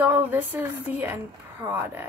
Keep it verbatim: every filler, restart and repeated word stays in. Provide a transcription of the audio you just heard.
So this is the end product.